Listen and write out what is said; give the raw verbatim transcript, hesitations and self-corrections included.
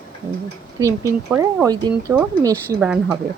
Crimping করে ওই দিনকে ওর মেশি বান হবে।